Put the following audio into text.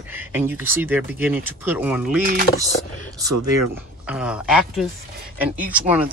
And you can see they're beginning to put on leaves, so they're active. And each one of